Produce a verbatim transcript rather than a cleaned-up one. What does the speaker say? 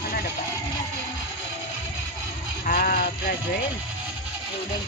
આના ડબ્બા. હા, પેલા જોઈએ ને. એ ઉડન.